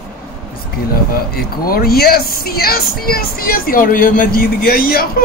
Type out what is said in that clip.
इसके अलावा एक और, yes yes yes yes, और ये मैं जीत गया।